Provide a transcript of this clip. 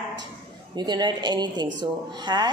You can write anything. So